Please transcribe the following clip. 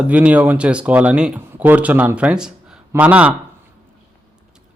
సద్వినియోగం చేసుకోవాలని కోరుచున్నాను ఫ్రెండ్స్. మన